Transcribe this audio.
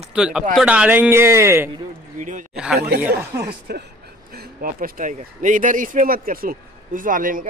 अब तो डालेंगे। वीडियो। वापस ट्राई कर. नहीं, इधर इसमें मत कर, सुन, उस वाले में.